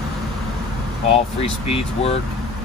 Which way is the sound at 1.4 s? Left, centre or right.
Centre.